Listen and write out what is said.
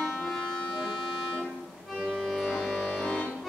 (no speech)